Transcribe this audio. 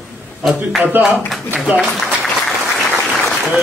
אתה.